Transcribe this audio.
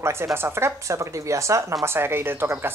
Like, share, dan subscribe. Seperti biasa, nama saya Ray dari Torre.